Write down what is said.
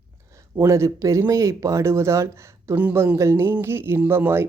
உனது பெருமையை பாடுவதால் துன்பங்கள் நீங்கி இன்பமாய்.